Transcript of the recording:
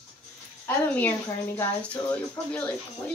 I have a mirror in front of me, guys, so you're probably like, what